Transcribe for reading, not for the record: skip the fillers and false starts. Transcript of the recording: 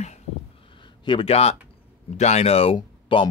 Here we got Dino.